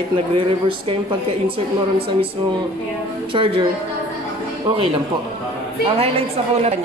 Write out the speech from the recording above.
Nagre-reverse kayong pagka-insert mo ron sa mismong charger, okay lang po. Ang highlight sa phone na.